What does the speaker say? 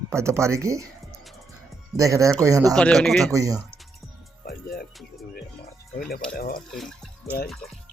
পাইতে পারি কি দেখে দেখে কই না। কথা কই। কি করবি, মাছ হইলে পারে হওয়ার।